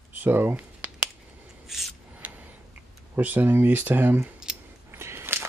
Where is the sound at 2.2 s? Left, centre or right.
Right.